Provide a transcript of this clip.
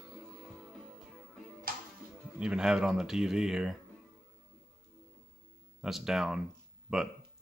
Even have it on the TV here. That's down, but.